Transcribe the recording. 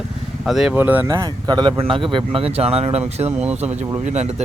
അതേപോലെ തന്നെ കടലപ്പിണ്ണാക്ക്, വേപ്പിണ്ണാക്കും ചാണാനും കൂടെ മിക്സ് ചെയ്ത് 3 ദിവസം വെച്ച് പുളിപ്പിച്ചിട്ട് അതിന്റെ.